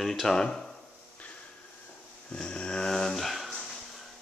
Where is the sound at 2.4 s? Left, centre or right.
Centre.